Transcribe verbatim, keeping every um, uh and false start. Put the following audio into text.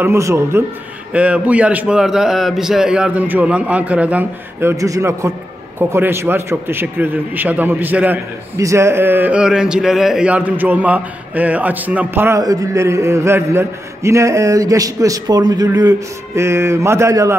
Oldu. E, bu yarışmalarda e, bize yardımcı olan Ankara'dan e, Cucuna Kokoreç var. Çok teşekkür ederim. İş adamı bizlere, bize e, öğrencilere yardımcı olma e, açısından para ödülleri e, verdiler. Yine e, Gençlik ve Spor Müdürlüğü e, madalyalar.